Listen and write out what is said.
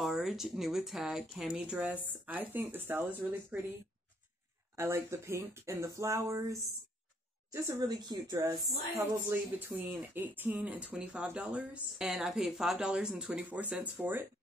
Large new with tag cami dress. I think the style is really pretty. I like the pink and the flowers. Just a really cute dress. What? Probably between $18 and $25. And I paid $5.24 for it.